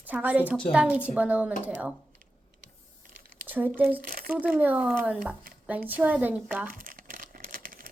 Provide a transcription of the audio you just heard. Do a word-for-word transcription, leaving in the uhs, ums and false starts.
자갈을 쏟지 적당히 않게. 집어넣으면 돼요. 절대 쏟으면 마- 많이 치워야 되니까.